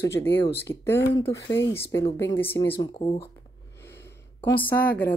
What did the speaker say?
De Deus, que tanto fez pelo bem desse mesmo corpo. Consagra.